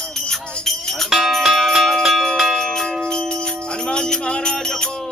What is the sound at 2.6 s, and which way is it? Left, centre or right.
Bell, centre.